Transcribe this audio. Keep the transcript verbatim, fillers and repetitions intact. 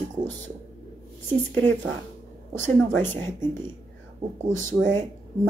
Curso. Se inscreva, você não vai se arrepender. O curso é